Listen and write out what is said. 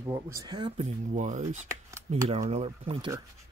What was happening was, let me get out another pointer.